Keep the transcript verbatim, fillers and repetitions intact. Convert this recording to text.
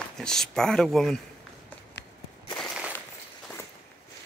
It's Spider Woman.